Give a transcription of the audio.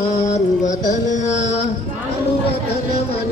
අරුවතන අනුවතන.